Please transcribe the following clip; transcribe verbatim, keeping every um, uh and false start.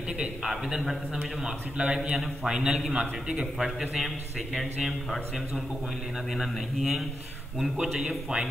ठीक है। आवेदन भरते समय जो मार्कशीट लगाई थी यानी फाइनल की मार्कशीट, ठीक है, first sem, second sem, third sem से उनको कोई लेना देना नहीं है, उनको चाहिए फाइनल।